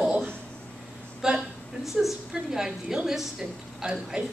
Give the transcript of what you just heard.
But this is pretty idealistic, I